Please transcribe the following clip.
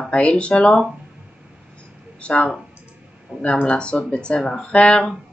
הפעיל שלו. אפשר גם לעשות בצבע אחר.